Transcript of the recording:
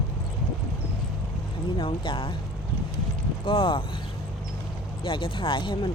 พี่น้องจ๋า ก็ อยากจะถ่ายให้มัน